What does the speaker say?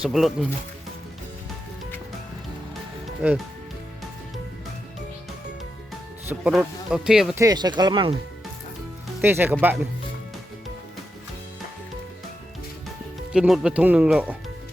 สับปะรดนี่นะ เออ สับปะรดเอาเทมาเทใส่กะละมัง เทใส่กระบะนี่ กินหมดไปถุงหนึ่งแล้ว